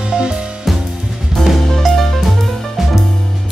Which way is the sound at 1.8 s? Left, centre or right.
Centre.